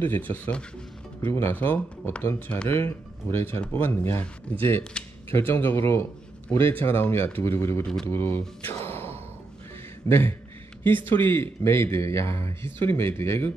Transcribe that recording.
제쳤어. 그리고 나서 어떤 차를 올해의 차로 뽑았느냐. 이제 결정적으로 올해의 차가 나옵니다. 두구두구두구두구두구. 네, 히스토리 메이드. 야, 히스토리 메이드. 야, 이거.